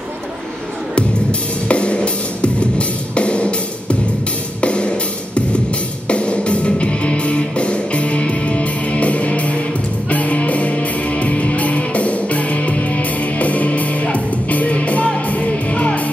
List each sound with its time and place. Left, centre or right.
1.7 s music: left